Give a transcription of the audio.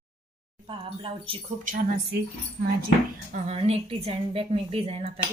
पहा, ब्लाऊजची खूप छान अशी माझी neck design, back neck design आता.